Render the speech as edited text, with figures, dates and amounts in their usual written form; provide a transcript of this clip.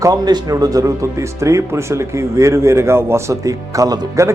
Accommodation ఇవ్వడం జరుగుతుంది. స్త్రీ పురుషులకి వేరువేరుగా వసతి కలదు.